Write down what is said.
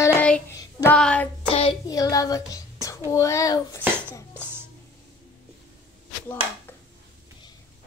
8, 9, 10, 11, 12 steps long.